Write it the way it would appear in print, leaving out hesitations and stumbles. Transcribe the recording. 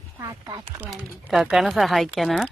കാക്കാക്ക് വേണ്ടി. കാക്കാനെ സഹായിക്കാനാ?